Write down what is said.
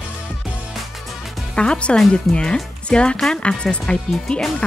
Tahap selanjutnya, silahkan akses IP VM.